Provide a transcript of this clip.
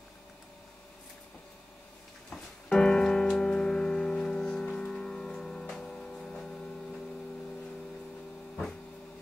(no speech)